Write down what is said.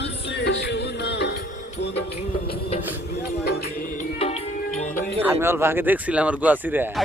আমি অল্প আগে দেখছিলাম আমার গুয়া ছিঁড়ে।